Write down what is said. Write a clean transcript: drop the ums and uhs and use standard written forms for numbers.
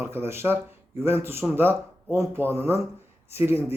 Arkadaşlar. Juventus'un da 10 puanının silindiği.